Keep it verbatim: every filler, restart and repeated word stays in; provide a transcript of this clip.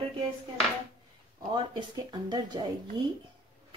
गया इसके अंदर और इसके अंदर जाएगी।